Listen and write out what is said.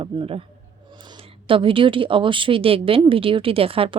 আপনারা। তো ভিডিওটি অবশ্যই দেখবেন। ভিডিওটি দেখার পর।